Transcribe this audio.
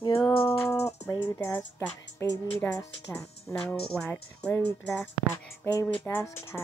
Yo, baby that's cat, baby that's cat, no white, baby that's cat, baby that's cat.